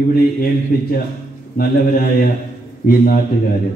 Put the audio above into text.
ഇവിടെ ഏൽപ്പിച്ച നല്ലവരായ ഈ നാട്ടുകാർ.